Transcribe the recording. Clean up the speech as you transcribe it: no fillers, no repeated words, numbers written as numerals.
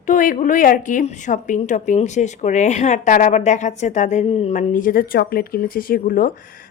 তো এগুলোই আর কি শপিং টপিং শেষ করে, আর তারা আবার দেখাচ্ছে তাদের মানে নিজেদের চকলেট কিনেছে সেগুলো।